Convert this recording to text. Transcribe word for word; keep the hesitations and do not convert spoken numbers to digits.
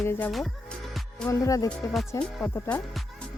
যাব। বন্ধুরা, দেখতে পাচ্ছেন কতটা।